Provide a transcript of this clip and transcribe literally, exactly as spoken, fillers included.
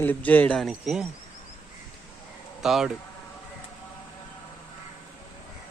Lift చేయడానికి తాడు.